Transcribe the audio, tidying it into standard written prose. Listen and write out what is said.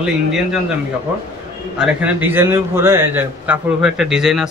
Indian জামজামি কাপড়। আর এখানে ডিজাইনের উপরে এই যে কাপড়ের উপরে একটা ডিজাইন আছে।